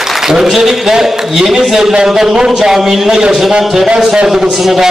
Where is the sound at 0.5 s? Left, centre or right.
Centre.